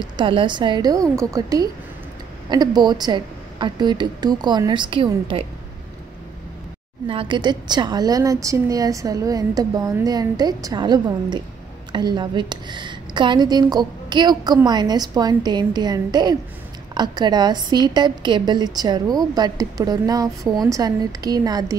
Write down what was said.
తల సైడ్, ఇంకొకటి అంటే బోత్ సైడ్, అటు ఇటు టూ కార్నర్స్కి ఉంటాయి. నాకైతే చాలా నచ్చింది అసలు, ఎంత బాగుంది అంటే చాలా బాగుంది. I love it. కానీ దీనికి ఒకే ఒక్క మైనస్ పాయింట్ ఏంటి అంటే అక్కడ C type cable ఇచ్చారు. బట్ ఇప్పుడున్న ఫోన్స్ అన్నిటికీ నాది.